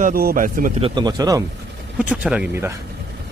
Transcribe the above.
아까도 말씀을 드렸던 것처럼 후축 차량입니다.